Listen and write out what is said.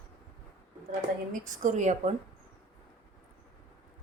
तर आता हे मिक्स करूया आपण.